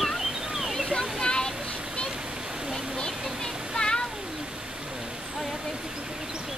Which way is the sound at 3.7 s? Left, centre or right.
Left.